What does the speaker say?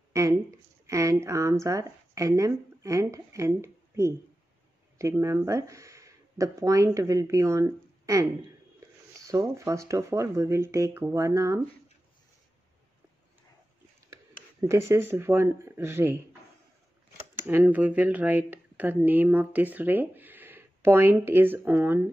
N and arms are NM and NP. Remember, the point will be on N. So first of all, we will take one arm. This is one ray and we will write the name of this ray. Point is on.